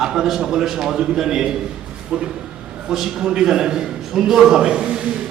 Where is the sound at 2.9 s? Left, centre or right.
Centre.